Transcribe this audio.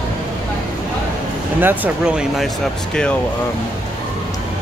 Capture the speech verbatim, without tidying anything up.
And that's a really nice upscale um,